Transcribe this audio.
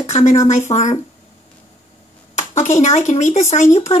Coming on my farm. Okay, now I can read the sign you put